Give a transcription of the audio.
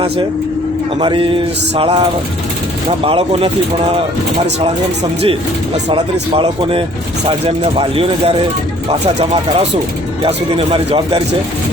છે. અમારી શાળાના બાળકો નથી, પણ અમારી શાળાને એમ સમજી અને 37 બાળકોને સાંજે એમને વાલીઓને જ્યારે પાછા જમા કરાવશું ત્યાં સુધીની અમારી જવાબદારી છે.